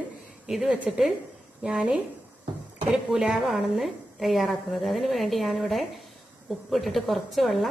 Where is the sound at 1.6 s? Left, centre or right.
Centre.